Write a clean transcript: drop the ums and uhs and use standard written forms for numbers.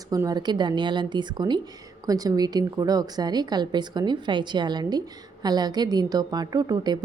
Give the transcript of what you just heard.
Spoon వరకు ధనియాలను తీసుకొని కొంచెం వీటిని కూడా ఒకసారి కలిపేసుకొని ఫ్రై చేయాలండి. అలాగే దీంతో పాటు 2 టేబుల్